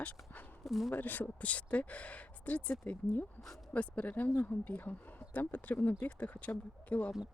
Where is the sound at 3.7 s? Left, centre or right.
Left.